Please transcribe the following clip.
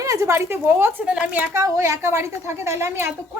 না যে বাড়িতে বউ আছে, তাহলে আমি একা, ও একা বাড়িতে থাকে, তাহলে আমি এতক্ষণ।